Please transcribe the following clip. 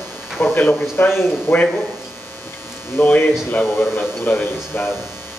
Porque lo que está en juego no es la gobernatura del Estado.